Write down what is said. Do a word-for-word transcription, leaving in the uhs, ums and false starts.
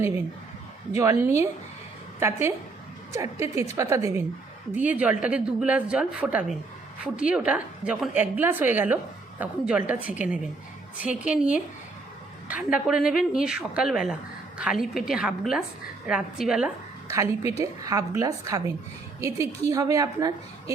নেবেন। জল নিয়ে তাতে চারটে তেজপাতা দেবেন, দিয়ে জলটাকে দু গ্লাস জল ফোটাবেন। ফুটিয়ে ওটা যখন এক গ্লাস হয়ে গেল তখন জলটা ছেঁকে নেবেন। ছেঁকে নিয়ে ঠান্ডা করে নেবেন। নিয়ে সকালবেলা খালি পেটে হাফ গ্লাস, রাত্রিবেলা খালি পেটে হাফ গ্লাস খাবেন। এতে কী হবে আপনার?